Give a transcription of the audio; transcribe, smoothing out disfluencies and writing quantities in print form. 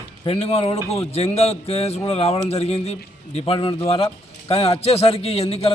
Pending రోడ్డుకు జంగల్ clearance కూడా రావడం జరిగింది డిపార్ట్మెంట్ ద్వారా. కానీ వచ్చేసరికి ఎన్నికల.